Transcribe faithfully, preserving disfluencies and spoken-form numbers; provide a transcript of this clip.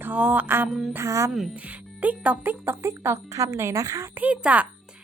ทออำทำติ๊กตอกติ๊กตอกติ๊กตอกคำไหนนะคะ ที่จะ